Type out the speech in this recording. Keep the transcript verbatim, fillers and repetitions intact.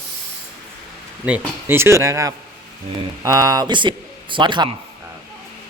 นี่นี่ชื่อนะครับ อ่าวิสิตสอนคำ ครับ